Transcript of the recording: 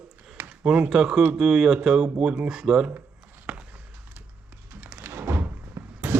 Bunun takıldığı yatağı bozmuşlar.